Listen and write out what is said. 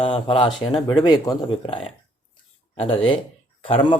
ಫಲಾಶೆಯನ್ನು ಬಿಡಬೇಕು ಅಂತ ಅಭಿಪ್ರಾಯ. ಅಲ್ಲದೆ ಕರ್ಮ.